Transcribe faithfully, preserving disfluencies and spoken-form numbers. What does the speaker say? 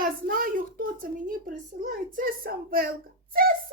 Знаю, хто це мені присилає. Це Самвелка. Це.